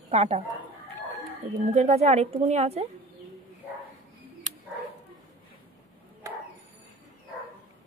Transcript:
কাটা। এই যে মুখের কাছে আরেকটুকুনি আছে।